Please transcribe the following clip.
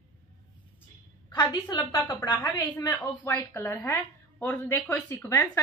Khadi slub का कपड़ा है वे, इसमें off white colour है। और देखो सीक्वेंस का।